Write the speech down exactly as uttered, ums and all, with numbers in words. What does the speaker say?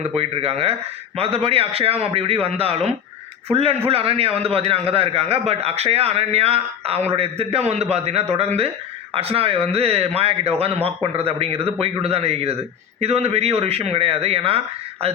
வந்து போயிட்டு இருக்காங்க. மற்றபடி அக்ஷயாவும் அப்படி இப்படி வந்தாலும் full and full Ananya வந்து பார்த்தீங்கன்னா அங்கே தான் இருக்காங்க. பட் அக்ஷயா, அனன்யா அவங்களுடைய திட்டம் வந்து பார்த்தீங்கன்னா தொடர்ந்து அர்ச்சனாவை வந்து மாயா கிட்ட உட்காந்து மார்க் பண்ணுறது அப்படிங்கிறது போய்க்கொண்டு தான் இருக்கிறது. இது வந்து பெரிய ஒரு விஷயம் கிடையாது. ஏன்னா அது.